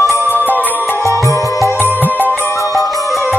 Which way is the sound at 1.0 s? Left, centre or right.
Right.